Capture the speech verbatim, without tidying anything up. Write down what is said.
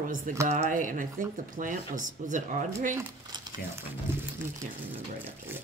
Was the guy, and I think the plant was, was it Audrey? Can't remember. I can't remember. I'd have to look.